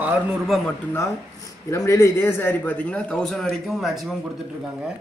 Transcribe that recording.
600 ரூபாய் மட்டும்தான். இளம்பிள்ளையில் இதே சாரீ பார்த்தீங்கன்னா 1000 வரைக்கும் மேக்ஸிமம் கொடுத்துட்ருக்காங்க.